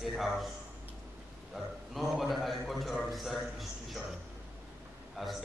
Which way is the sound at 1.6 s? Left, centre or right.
Centre.